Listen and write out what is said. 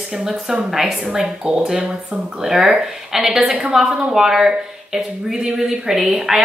Skin looks so nice and like golden with some glitter, and it doesn't come off in the water. It's really, really pretty. I